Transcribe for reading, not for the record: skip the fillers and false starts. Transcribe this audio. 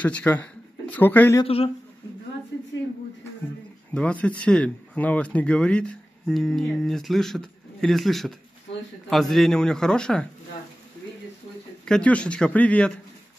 Катюшечка. Сколько ей лет уже? 27 будет в феврале. 27. Она у вас не говорит, не слышит или слышит? Слышит. А зрение у нее хорошее? Да. Видит, слышит. Катюшечка, привет.